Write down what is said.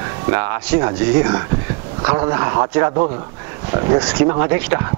足が自由。体あちらどうぞ。で、隙間ができた。